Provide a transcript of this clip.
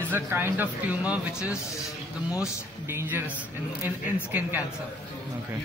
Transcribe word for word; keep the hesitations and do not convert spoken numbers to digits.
Is a kind of tumor which is the most dangerous in, in, in skin cancer. Okay.